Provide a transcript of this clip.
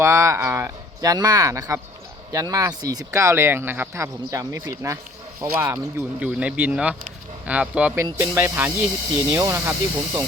ยันมานะครับ ยันมา49 แรงนะครับ ถ้าผมจำไม่ผิดนะ เพราะว่ามันอยู่ในบินเนาะนะครับตัวเป็นใบผาน 24 นิ้วนะครับ ที่ผมส่ง